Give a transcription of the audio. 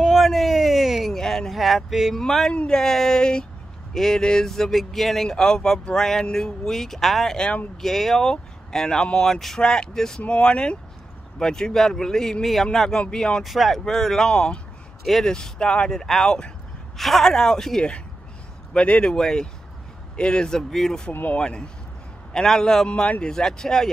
Morning and happy Monday. It is the beginning of a brand new week. I am Gail and I'm on track this morning, but you better believe me, I'm not going to be on track very long. It has started out hot out here. But anyway, it is a beautiful morning. And I love Mondays. I tell you,